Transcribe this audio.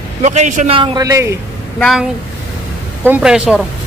Location ng relay ng compressor.